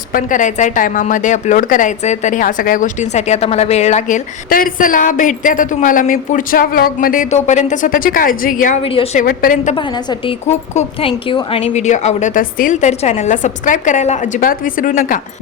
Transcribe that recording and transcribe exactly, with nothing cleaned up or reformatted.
पण करायचं आहे, टायमामध्ये अपलोड करायचं आहे. तर ह्या सगळ्या गोष्टींसाठी आता मला वेळ लागेल. तर चला, भेटते आता तुम्हाला मी पुढच्या व्लॉगमध्ये. तोपर्यंत स्वतःची काळजी घ्या. व्हिडिओ शेवटपर्यंत पाहण्यासाठी खूप खूप thank you आणि व्हिडिओ आवडत असतील तर चॅनलला सबस्क्राईब करायला अजिबात विसरू नका.